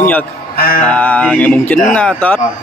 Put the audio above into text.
Nhật là ngày mùng 9 Tết.